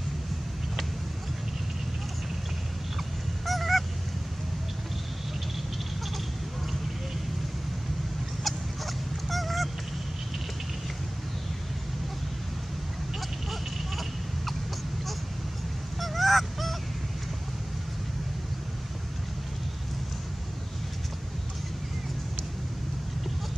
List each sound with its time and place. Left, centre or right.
3.4 s goose: centre
8.5 s goose: centre
13.5 s a sound: centre
16.0 s goose: centre